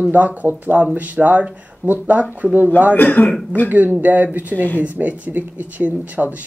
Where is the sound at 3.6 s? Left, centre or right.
Right.